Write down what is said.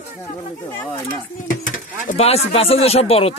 বাস বাসে যে সব বড়।